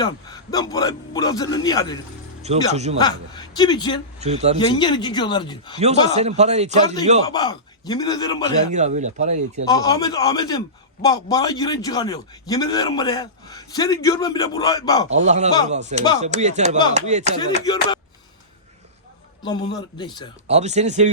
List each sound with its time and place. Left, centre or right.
0.0 s a man's voice: centre
2.4 s speech: centre
3.0 s a man's voice: centre
4.2 s speech: centre
4.5 s a man's voice: centre
6.1 s speech: centre
7.3 s a man's voice: centre
8.7 s speech: centre
9.6 s a man's voice: centre
15.3 s speech: centre
19.4 s a man's voice: centre
20.5 s speech: centre